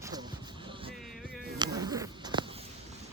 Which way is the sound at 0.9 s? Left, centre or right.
Centre.